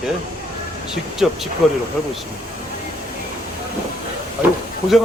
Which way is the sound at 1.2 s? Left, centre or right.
Centre.